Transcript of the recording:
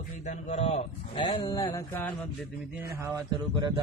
দান করো। আল্লাহ, এলাকার মধ্যে তুমি দ্বীনের হাওয়া চালু করে দাও।